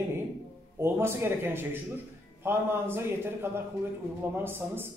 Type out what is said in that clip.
Demeyin. Olması gereken şey şudur. Parmağınıza yeteri kadar kuvvet uygulamanızsanız.